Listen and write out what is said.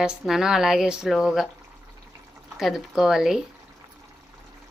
వేస్తున్నాను. అలాగే స్లోగా కదుపుకోవాలి.